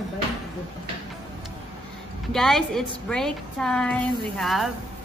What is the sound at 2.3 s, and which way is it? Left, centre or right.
A woman's voice, centre.